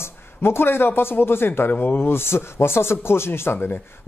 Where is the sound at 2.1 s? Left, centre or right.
Left.